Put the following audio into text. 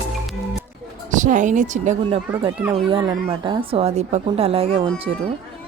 షైని చిన్నగా ఉన్నప్పుడు కట్టిన ఉయ్యాలన్నమాట. సో అది ఇప్పకుండా అలాగే ఉంచారు.